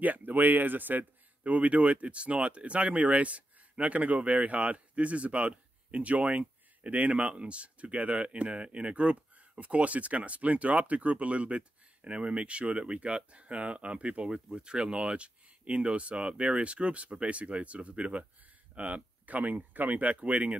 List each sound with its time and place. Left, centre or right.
0.0 s speech: right